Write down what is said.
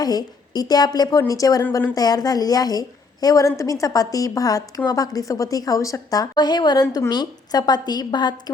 आहे. इथे आपले फोडणीचे वरण बनवून तयार झालेले आहे. हे वरण तुम्ही चपाती, भात किंवा भाकरीसोबतही खाऊ शकता. हे वरण तुम्ही चपाती, भात.